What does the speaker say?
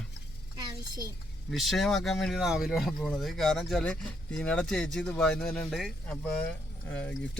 വിഷയമാക്കാൻ വേണ്ടിയാണ് ആവിലോടെ പോണത്. കാരണം വെച്ചാൽ ടീനയുടെ ചേച്ചി ദുബായിൽ നിന്ന് വരുന്നുണ്ട്. അപ്പോൾ ഗിഫ്റ്റ്.